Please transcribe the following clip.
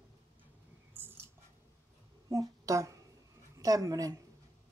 Mutta tämmönen.